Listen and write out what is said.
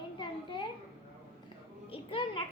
ఏంటంటే ఇక్కడ.